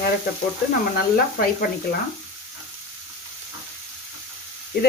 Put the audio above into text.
கேரட்டை போட்டு நம்ம நல்லா ஃப்ரை பண்ணிக்கலாம். இதை